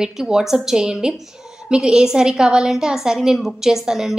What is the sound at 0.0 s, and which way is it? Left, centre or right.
A woman's voice, centre.